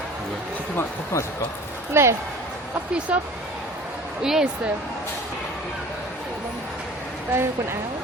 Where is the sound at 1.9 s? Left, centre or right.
Right.